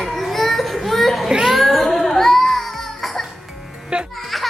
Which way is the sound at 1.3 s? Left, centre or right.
Centre.